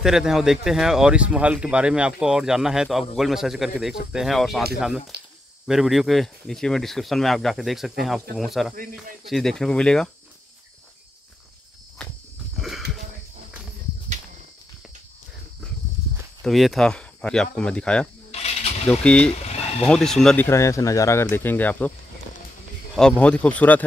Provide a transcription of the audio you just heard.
रहते हैं और देखते हैं। और इस महल के बारे में आपको और जानना है तो आप गूगल में सर्च करके देख सकते हैं, और साथ ही साथ में मेरे वीडियो के नीचे में डिस्क्रिप्शन में आप जाके देख सकते हैं, आपको बहुत सारा चीज़ देखने को मिलेगा। तो ये था कि आपको मैं दिखाया, जो कि बहुत ही सुंदर दिख रहा है। ऐसे नज़ारा अगर देखेंगे आप तो, और बहुत ही खूबसूरत है।